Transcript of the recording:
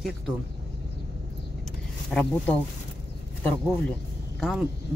Те, кто работал в торговле, там.